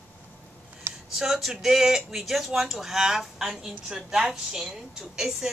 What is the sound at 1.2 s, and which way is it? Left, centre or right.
A woman's voice, centre.